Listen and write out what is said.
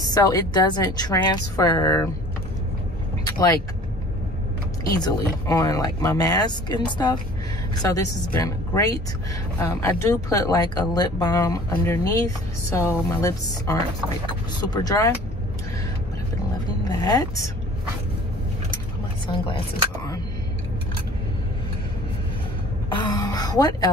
So it doesn't transfer like easily on like my mask and stuff. So this has been great. I do put like a lip balm underneath so my lips aren't like super dry, but I've been loving that. Put my sunglasses on. What else?